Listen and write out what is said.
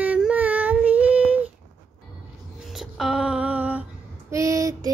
Family. All with.